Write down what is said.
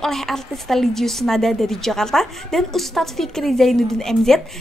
Oleh artis religius Nada dari Jakarta dan Ustadz Fikri Zainuddin MZ.